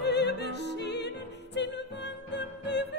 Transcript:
Beschienen, sind wandernde.